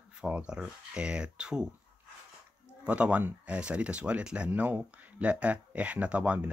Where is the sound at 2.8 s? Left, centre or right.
Right.